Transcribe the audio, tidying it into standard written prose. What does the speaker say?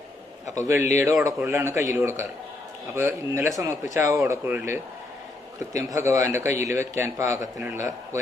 അപ്പോൾ വെള്ളിയുടെ ഓടക്കുഴലാണ് കയ്യിൽ കൊടുക്കാറ്. അപ്പോൾ ഇന്നലെ സമർപ്പിച്ച ആ ഓടക്കുഴൽ കൃത്യം ഭഗവാന്റെ കയ്യിൽ വെക്കാൻ പാകത്തിനുള്ള